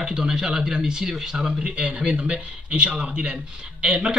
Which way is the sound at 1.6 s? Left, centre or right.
Right.